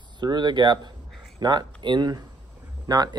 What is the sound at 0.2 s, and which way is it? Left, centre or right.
Speech, right.